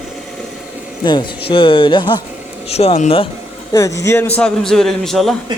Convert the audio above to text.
Evet şöyle ha şu anda. Evet, diğer misafirimize verelim inşallah.